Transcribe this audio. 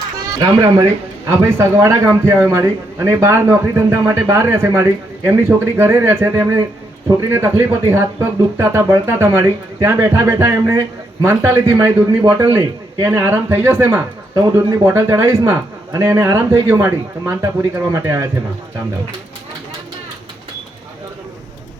રામ રામ મારી. આ ભાઈ સગવાડા ગામથી આવે મારી અને બહાર નોકરી ધંધા માટે બહાર રહેશે મારી. એમની છોકરી ઘરે રહે છે, તો એમની છોકરીને તકલીફ હતી, હાથ પગ દુખતા હતા, બળતા હતા મારી. ત્યાં બેઠા બેઠા એમણે માનતા લીધી મારી દૂધની બોટલની કે એને આરામ થઈ જશે માં, તો હું દૂધની બોટલ ચડાવીશ માં, અને એને આરામ થઈ ગયો મારી. તો માનતા પૂરી કરવા માટે આવ્યા છે માં. રામ રામ.